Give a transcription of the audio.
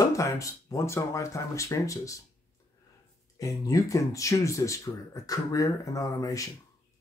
Sometimes once in a lifetime experiences. And you can choose this career, a career in automation.